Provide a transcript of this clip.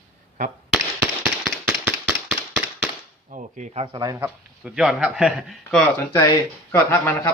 ครับ โอเคค้างสไลด์นะครับ สุดยอดนะครับ ก็สนใจก็ทักมานะครับ